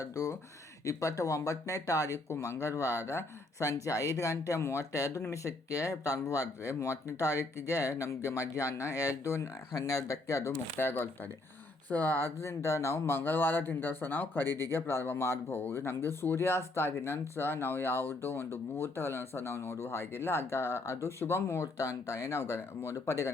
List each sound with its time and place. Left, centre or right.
0.0 s speech: left
10.8 s speech: left
12.4 s speech: left